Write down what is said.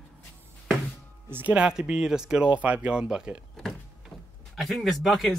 is gonna have to be this good old 5-gallon bucket. I think this bucket is